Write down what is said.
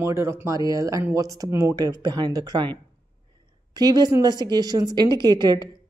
Murder of Marielle and what's the motive behind the crime. Previous investigations indicated